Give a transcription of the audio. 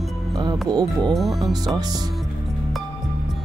Buo-buo ang sauce.